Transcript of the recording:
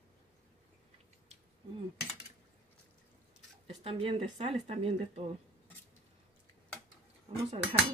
Están bien de sal, están bien de todo. Vamos a dejarlos.